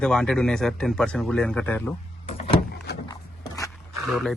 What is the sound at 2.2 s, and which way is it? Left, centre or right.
Vehicle, centre.